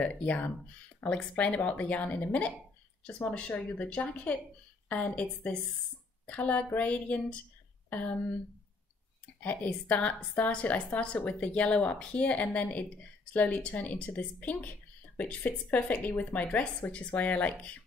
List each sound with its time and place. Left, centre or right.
0.0 s a woman's voice: centre
9.4 s a woman's voice: centre